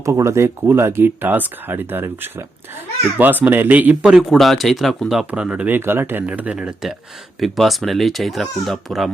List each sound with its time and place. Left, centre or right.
0.0 s speech: right
1.0 s speech: right
4.0 s speech: centre
4.4 s speech: centre
5.3 s speech: right
5.6 s speech: right
6.2 s speech: right
6.8 s speech: centre